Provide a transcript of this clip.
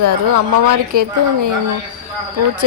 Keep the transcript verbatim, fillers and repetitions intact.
అమ్మవారికి అయితే నేను పూజ.